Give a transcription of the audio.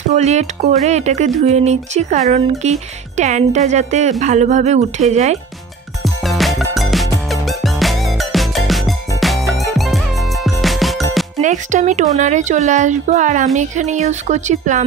Exfoliate করে এটাকে ধুয়ে নিচ্ছি, কারণ কি ট্যানটা যাতে ভালোভাবে উঠে যায়। নেক্সট আমি টোনারে চলে আসবো, আর আমি এখানে ইউজ করছি প্লাম।